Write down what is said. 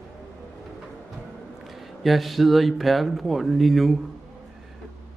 Jeg sidder i Perleporten lige nu.